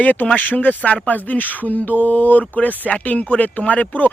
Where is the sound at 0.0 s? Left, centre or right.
Left.